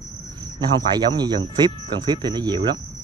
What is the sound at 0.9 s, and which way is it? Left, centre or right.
Speech, centre.